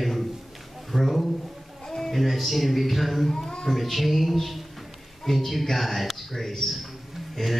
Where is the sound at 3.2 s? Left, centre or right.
Centre.